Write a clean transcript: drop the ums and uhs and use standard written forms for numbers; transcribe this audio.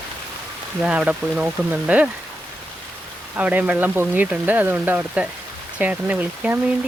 ഇതാ അവിടെ പോയി നോക്കുന്നുണ്ട്. അവിടെയും വെള്ളം പൊങ്ങിയിട്ടുണ്ട്. അതുകൊണ്ട് അവിടുത്തെ ചേട്ടനെ വിളിക്കാൻ വേണ്ടി.